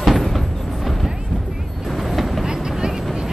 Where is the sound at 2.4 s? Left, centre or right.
Centre.